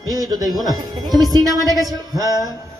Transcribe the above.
এই তো দেখবো না। তুমি সিনেমা দেখেছো? হ্যাঁ।